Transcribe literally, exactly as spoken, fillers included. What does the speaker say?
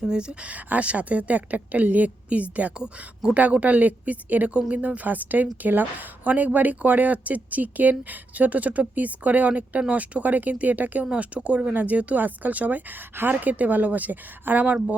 হয়েছে। আর সাথে সাথে একটা একটা লেগ পিস দেখো, গোটা গোটা লেগ পিস, এরকম কিন্তু আমি ফার্স্ট টাইম খেলাম। অনেকবারই করে হচ্ছে চিকেন ছোট ছোট পিস করে অনেকটা নষ্ট করে, কিন্তু এটা কেউ নষ্ট করবে না, যেহেতু আজকাল সবাই হাড় খেতে ভালোবাসে। আর আমার।